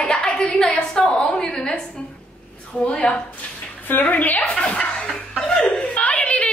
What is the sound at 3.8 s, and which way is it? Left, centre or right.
Speech, left.